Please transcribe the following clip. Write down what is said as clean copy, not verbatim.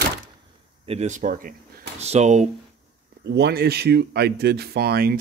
It is sparking. So one issue I did find.